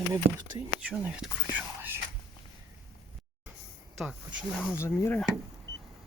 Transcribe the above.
Самі болти, нічого не відкручувалося. Так, починаємо заміри.